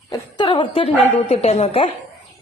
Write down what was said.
എത്ര വൃത്തിയായിട്ട് ഞാൻ തൂത്തിട്ടേന്നൊക്കെ.